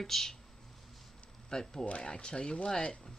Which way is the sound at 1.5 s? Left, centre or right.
Centre.